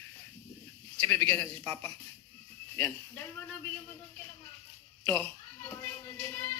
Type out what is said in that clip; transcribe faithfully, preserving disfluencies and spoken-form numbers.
Siyempre, bigyan natin si Papa. Yan. Dalawa na bigyan mo doon kila mama. To.